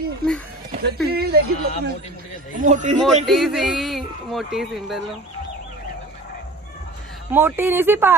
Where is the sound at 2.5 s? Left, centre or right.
Right.